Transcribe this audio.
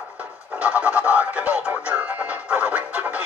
Cock and ball torture. From Wikipedia.